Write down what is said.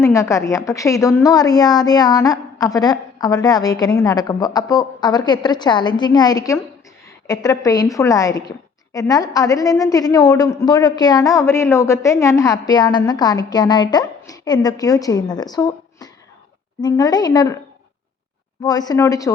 നിങ്ങൾക്കറിയാം. പക്ഷേ ഇതൊന്നും അറിയാതെയാണ് അവർ അവരുടെ അവേക്കനിങ് നടക്കുമ്പോൾ. അപ്പോൾ അവർക്ക് എത്ര ചാലഞ്ചിങ് ആയിരിക്കും, എത്ര പെയിൻഫുൾ ആയിരിക്കും. എന്നാൽ അതിൽ നിന്നും തിരിഞ്ഞോടുമ്പോഴൊക്കെയാണ് അവർ ഈ ലോകത്തെ ഞാൻ ഹാപ്പിയാണെന്ന് കാണിക്കാനായിട്ട് എന്തൊക്കെയോ ചെയ്യുന്നത്. സോ നിങ്ങളുടെ ഇന്നർ വോയിസിനോട്.